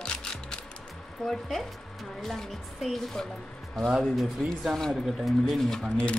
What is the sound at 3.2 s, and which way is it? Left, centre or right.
Speech, centre.